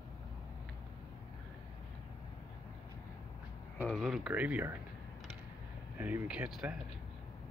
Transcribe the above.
Oh, a little graveyard. I didn't even catch that.